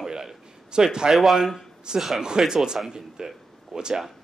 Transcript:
回来了。所以台湾是很会做产品的国家。